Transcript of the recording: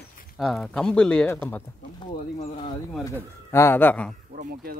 ஆ, கம்பு இல்லையே, அதான் பார்த்தேன். கம்பு அதிகமாக இருக்காது. ஆ, அதான். பூரா மொக்கையாக.